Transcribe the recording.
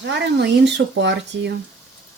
Жаримо іншу партію.